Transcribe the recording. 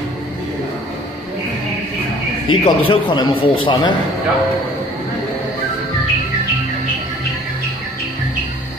Hier kan dus ook gewoon helemaal vol staan, hè? Ja.